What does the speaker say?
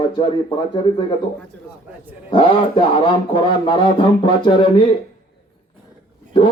प्राचार्यच आहे का तो? हा, त्या आरामखोरा नराधम प्राचार्यानी.